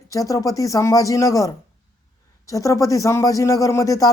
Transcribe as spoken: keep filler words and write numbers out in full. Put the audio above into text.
छत्रपती संभाजीनगर. छत्रपती संभाजीनगरमध्ये ता.